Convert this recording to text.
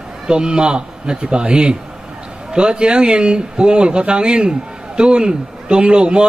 tom mah na ci pah hi. Tua ciangin Pu Ngul Khua Thang in tun tom lo maw